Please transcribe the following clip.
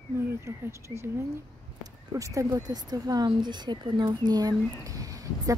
Może trochę jeszcze zieleni. Oprócz tego testowałam dzisiaj ponownie.